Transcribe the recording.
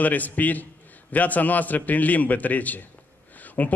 Respiri, viața noastră prin limbă trece. Un